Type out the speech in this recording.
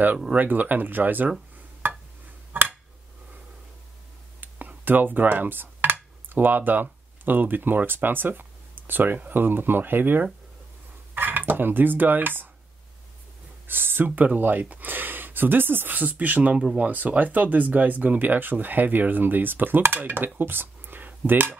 Regular Energizer, 12 grams. Lada, a little bit more expensive, sorry, a little bit more heavier. And these guys, super light. So this is suspicion number one. So I thought this guy is going to be actually heavier than this, but looks like they, oops, they